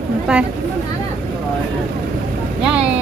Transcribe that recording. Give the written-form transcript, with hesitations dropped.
Pais.